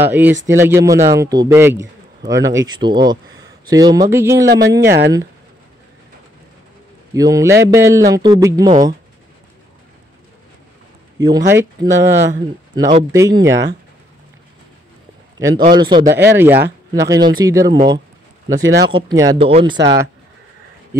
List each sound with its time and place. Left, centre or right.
0.0 s a man's voice: centre
4.7 s speech: right
7.2 s a man's voice: centre
11.2 s a man's voice: centre
13.1 s a man's voice: centre
15.3 s a man's voice: centre
18.6 s speech: right
18.9 s a man's voice: centre